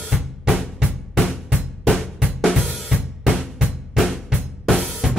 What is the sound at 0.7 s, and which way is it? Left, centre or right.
Drum, centre.